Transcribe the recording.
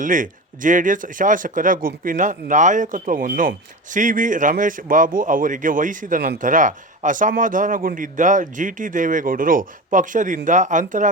JDS ಶಾಸಕರ ಗುಂಪಿನ ನಾಯಕತ್ವವನ್ನು ಸಿವಿ ರಮೇಶ್ ಬಾಬು ಅವರಿಗೆ ವಹಿಸಿದ ನಂತರ ಅಸಮಾಧಾನಗೊಂಡಿದ್ದ ಜಿಟಿ ದೇವೇಗೌಡರು ಪಕ್ಷದಿಂದ ಅಂತರ.